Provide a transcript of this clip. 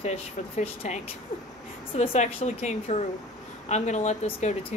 Fish for the fish tank. So this actually came true. I'm going to let this go to 2.